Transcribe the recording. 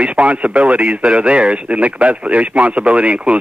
Responsibilities that are theirs, and that responsibility includes